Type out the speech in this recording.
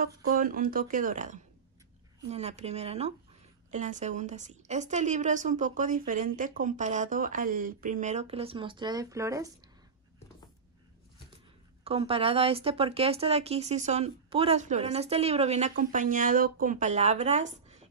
Con un toque dorado. En la primera no, en la segunda sí. Este libro es un poco diferente comparado al primero que les mostré de flores. Comparado a este, porque este de aquí sí son puras flores. Pero en este libro viene acompañado con palabras.